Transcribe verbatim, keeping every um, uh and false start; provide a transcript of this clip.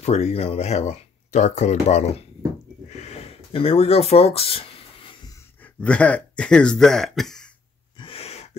Pretty, you know, to have a dark colored bottle. And there we go, folks. That is that.